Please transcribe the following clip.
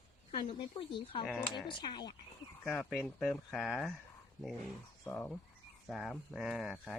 ของหนูเป็นผู้หญิงของครูเป็นผู้ชายอ่ะ ก็เป็นเติมขา1 2 3ขา